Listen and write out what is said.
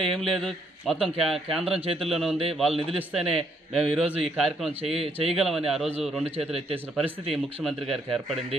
ఏం లేదు, మొత్తం కేంద్రం చేతుల్లోనే ఉంది, వాళ్ళు నిధులు ఇస్తేనే మేము ఈరోజు ఈ కార్యక్రమం చేయగలమని ఆ రోజు రెండు చేతులు ఎత్తేసిన పరిస్థితి ముఖ్యమంత్రి గారికి ఏర్పడింది.